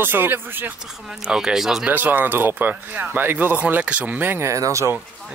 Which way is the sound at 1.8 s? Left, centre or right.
Right.